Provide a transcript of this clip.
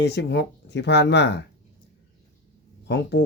16 ที่ผ่านมา ของปู่